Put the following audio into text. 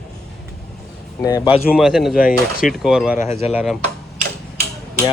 ને બાજુમાં છે ને જો અહીં એક સીટ કવર વાળા છે જલારામ. ત્યાં.